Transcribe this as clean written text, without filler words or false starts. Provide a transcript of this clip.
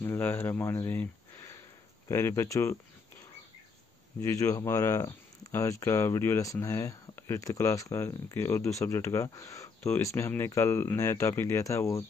बिस्मिल्लाहिर्रहमानिर्रहीम। प्यारे बच्चों, ये जो हमारा आज का वीडियो लेसन है 8th class का के उर्दू सब्जेक्ट का, तो इसमें हमने कल नया टॉपिक लिया था, वो।